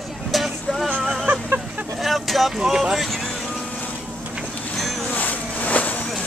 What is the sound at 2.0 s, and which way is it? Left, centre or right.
Vehicle, centre.